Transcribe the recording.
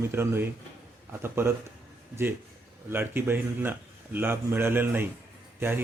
मित्रांनो, हे आता परत जे लाडकी बहीणला लाभ मिळालेला नाही त्याही.